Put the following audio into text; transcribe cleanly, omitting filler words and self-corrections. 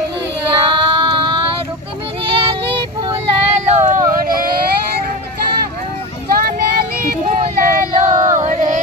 रुक्मिणी फूल लो रे, चमेली फूल लो रे।